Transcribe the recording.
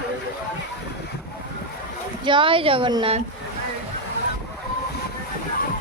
Joy Jagannath.